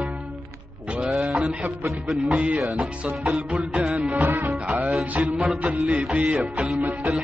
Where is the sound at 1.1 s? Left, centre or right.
Centre.